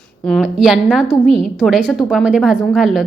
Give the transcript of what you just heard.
यांना तुम्ही थोड्याशा तुपामध्ये भाजून घाललं.